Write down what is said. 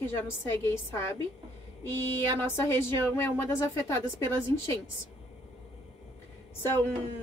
Que já nos segue aí sabe. E a nossa região é uma das afetadas pelas enchentes. São